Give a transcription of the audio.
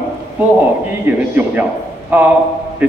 保护语言的重要，啊，会。